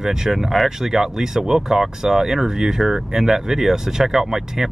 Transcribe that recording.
Convention. I actually got Lisa Wilcox interviewed her in that video, so check out my Tampa